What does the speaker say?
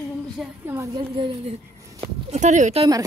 Tari, toi mar.